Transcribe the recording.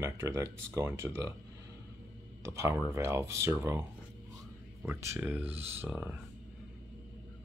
Connector that's going to the PowerValve servo, which is